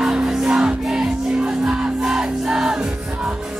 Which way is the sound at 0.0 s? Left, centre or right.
Centre.